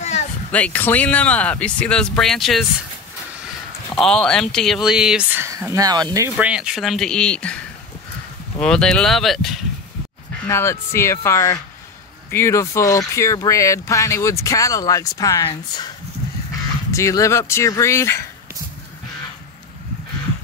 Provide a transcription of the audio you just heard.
They clean them up. You see those branches? All empty of leaves. And now a new branch for them to eat. Oh, they love it. Now let's see if our beautiful purebred Pineywoods cattle likes pines. Do you live up to your breed?